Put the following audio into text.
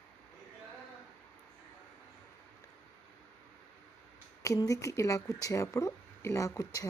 కిందికి ఇలా కుచ్చేటప్పుడు ఇలా కుచ్చాలి.